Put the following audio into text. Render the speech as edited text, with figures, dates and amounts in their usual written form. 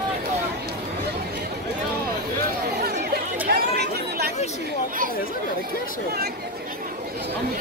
She walked fast. I gotta catch her.